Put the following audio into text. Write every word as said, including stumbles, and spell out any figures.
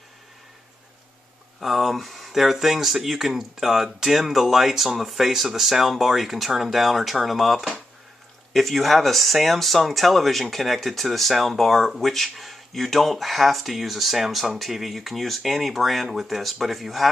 Um, there are things that you can uh, dim the lights on the face of the soundbar. You can turn them down or turn them up. If you have a Samsung television connected to the soundbar, which you don't have to use a Samsung T V, you can use any brand with this, but if you have